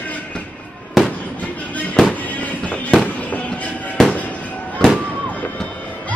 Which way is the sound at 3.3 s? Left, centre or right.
Left.